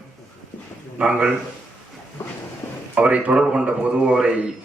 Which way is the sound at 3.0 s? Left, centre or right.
Right.